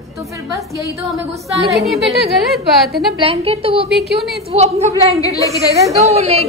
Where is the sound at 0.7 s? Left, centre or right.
Centre.